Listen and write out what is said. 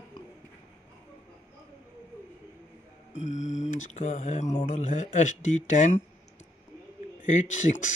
इसका है मॉडल है SD1086।